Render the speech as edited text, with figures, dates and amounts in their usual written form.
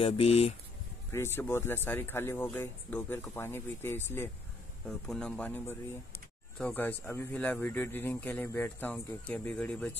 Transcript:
अभी फ्रिज की बोतलें सारी खाली हो गई, दोपहर को पानी पीते हैं इसलिए पूनम पानी भर रही है। तो गाइस अभी फिलहाल वीडियो एडिटिंग के लिए बैठता हूँ क्योंकि अभी घड़ी बज।